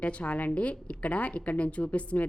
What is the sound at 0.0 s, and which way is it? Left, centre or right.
A woman's voice, left.